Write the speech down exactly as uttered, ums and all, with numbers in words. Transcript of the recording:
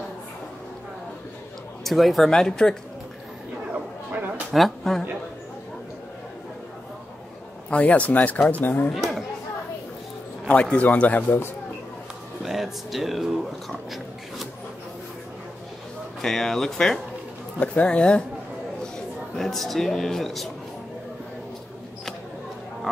Too late for a magic trick? Yeah, why not? Yeah? All right. Yeah. Oh, you got some nice cards now here. Yeah. I like these ones. I have those. Let's do a card trick. Okay, uh, look fair. Look fair, yeah. Let's do this one.